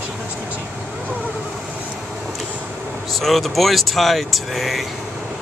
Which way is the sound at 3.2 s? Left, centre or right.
Centre.